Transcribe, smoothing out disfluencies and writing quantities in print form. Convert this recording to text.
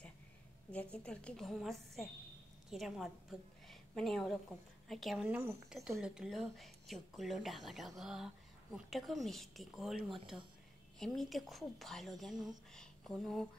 জ্যাকি, তোর কি ঘুম আসছে? কিরম অদ্ভুত, মানে ওরকম। আর কেমন না মুখটা তুলো তুলো, চোখগুলো ডাগা ডাগা, মুখটা খুব মিষ্টি গোল মতো। এমনিতে খুব ভালো যেন কোনো।